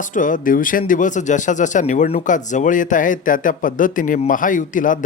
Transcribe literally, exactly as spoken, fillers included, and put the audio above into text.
दिवसेंदिवस जशा जशा निवडणुका जवळ येत आहेत, त्या त्या पद्धतीने महायुतीला.